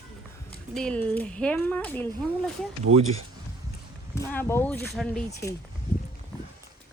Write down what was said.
દિલહેમ લખ્યા. ભુજ. માં બહુ જ ઠંડી છે.